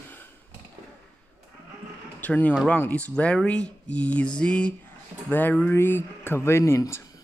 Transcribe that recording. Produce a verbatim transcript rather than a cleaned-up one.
Turning around is very easy, very convenient.